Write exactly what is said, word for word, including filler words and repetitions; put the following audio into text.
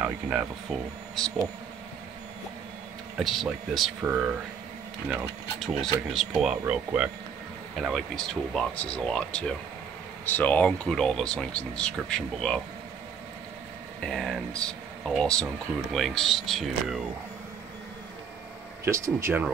You can have a full spool. I just like this for, you know, tools I can just pull out real quick. And I like these toolboxes a lot too. So I'll include all those links in the description below. And I'll also include links to just in general.